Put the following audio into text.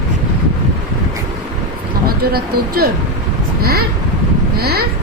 আমার জোর আর তোর জোর? হ্যাঁ হ্যাঁ।